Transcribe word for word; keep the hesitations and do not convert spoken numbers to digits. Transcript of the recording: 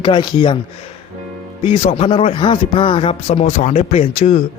ใกล้เคียง ปี สองพันห้าร้อยห้าสิบห้า ครับสโมสรได้เปลี่ยนชื่อ